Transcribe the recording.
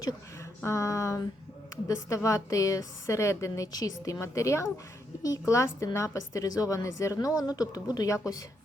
Доставати зсередини чистий матеріал і класти на пастеризоване зерно, ну, тобто буду якось.